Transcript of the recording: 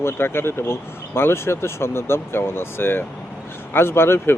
টাকা রেট এবং মালয়েশিয়াতে স্বর্ণের দাম কেমন আছে। আজ 12 ফেব্রুয়ারি।